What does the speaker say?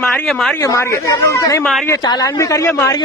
मारिए मारिए मारिए, नहीं मारिए, चालान भी करिए, मारिए।